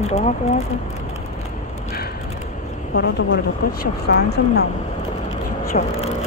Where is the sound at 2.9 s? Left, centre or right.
Left.